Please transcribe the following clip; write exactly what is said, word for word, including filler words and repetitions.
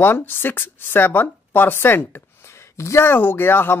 एक छह सात परसेंट। यह हो गया हम।